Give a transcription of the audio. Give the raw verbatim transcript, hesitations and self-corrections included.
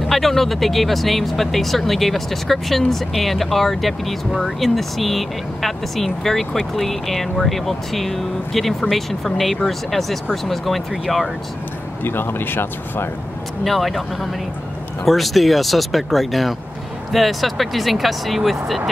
I don't know that they gave us names, but they certainly gave us descriptions, and our deputies were in the scene, at the scene very quickly, and were able to get information from neighbors as this person was going through yards. Do you know how many shots were fired? No, I don't know how many. Where's the uh, suspect right now? The suspect is in custody with